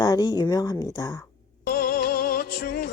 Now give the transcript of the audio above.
쌀이 유명합니다.